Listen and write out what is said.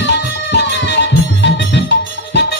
(no speech)